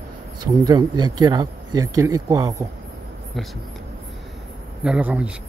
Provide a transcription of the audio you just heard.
송정 옛길 입구하고 그렇습니다. 연락하면.